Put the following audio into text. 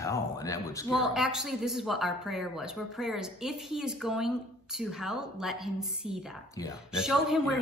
Hell, and that would scare him. Well, actually, this is what our prayer was. Our prayer is, if he is going to hell, let him see that. Yeah. Show him where